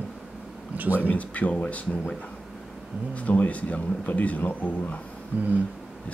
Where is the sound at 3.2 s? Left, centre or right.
Left.